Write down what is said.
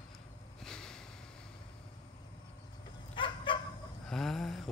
아.